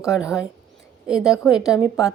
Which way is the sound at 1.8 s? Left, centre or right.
Centre.